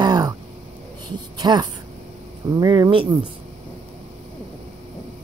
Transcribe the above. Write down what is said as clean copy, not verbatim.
Wow, she's tough. Murder Mittens.